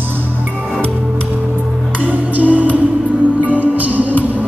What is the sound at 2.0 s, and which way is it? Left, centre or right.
Music, right.